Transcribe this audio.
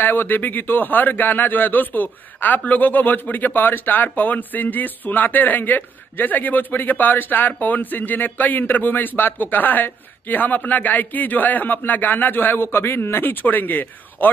चाहे वो देवी गीत हो, हर गाना जो है दोस्तों आप लोगों को भोजपुरी के पावर स्टार पवन सिंह जी सुनाते रहेंगे। जैसा कि भोजपुरी के पावर स्टार पवन सिंह जी ने कई इंटरव्यू में इस बात को कहा है कि हम अपना गायकी जो है, हम अपना गाना जो है वो कभी नहीं छोड़ेंगे। और।